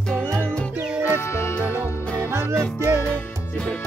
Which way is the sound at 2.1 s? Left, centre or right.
Right.